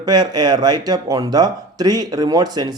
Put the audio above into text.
Prepare a write up on the three remote sensing.